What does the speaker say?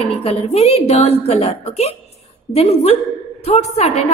Any color, very dull color. Okay. Then wolf thought sad and